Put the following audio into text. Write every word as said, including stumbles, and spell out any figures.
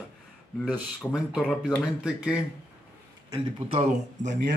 Les comento rápidamente que el diputado Daniel